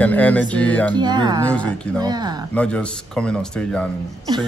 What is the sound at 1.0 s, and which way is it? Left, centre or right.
Speech, centre.